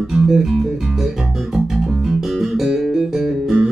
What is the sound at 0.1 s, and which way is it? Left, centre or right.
Music, centre.